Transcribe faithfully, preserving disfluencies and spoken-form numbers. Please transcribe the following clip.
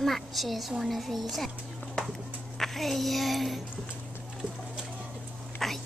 Matches one of these. I uh, I.